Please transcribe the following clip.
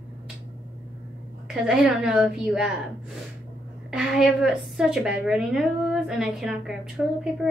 Because I don't know if you, I have such a bad runny nose and I cannot grab toilet paper.